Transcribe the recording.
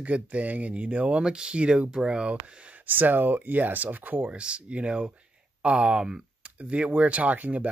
Good thing. And you know I'm a keto bro. So yes, of course, you know, we're talking about.